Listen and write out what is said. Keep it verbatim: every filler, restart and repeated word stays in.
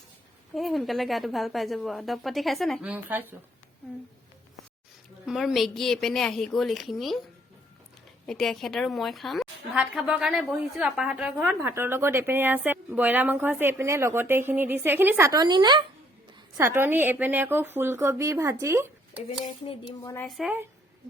এই সোনকালে গাটো ভাল পাই যাব। দৰৱ পাতি খাইছে নাই? খাইছো। মোৰ মেগী এইপিনে আহি গ'ল এইখিনি। এতিয়া এখেত আৰু মই খাম। ভাত খাবৰ কাৰণে বহিছো আপাহঁতৰ ঘৰত। ভাতৰ লগত এইপিনে আছে ব্ৰইলাৰ মাংস আছে, এইপিনে লগতে এইখিনি দিছে। এইখিনি চাটনি নে? চাটনি। এইপিনে আকৌ ফুলকবি ভাজি, এইপিনে এইখিনি ডিম বনাইছে।